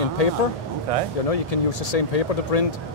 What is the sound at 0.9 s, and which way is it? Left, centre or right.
Speech, right.